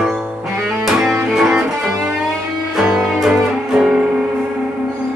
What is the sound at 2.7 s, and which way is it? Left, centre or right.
Music, centre.